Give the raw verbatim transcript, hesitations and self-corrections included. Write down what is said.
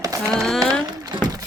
Ha.